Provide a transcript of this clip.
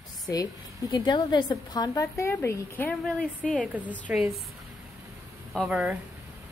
See, you can tell that there's a pond back there, but you can't really see it because this tree is over.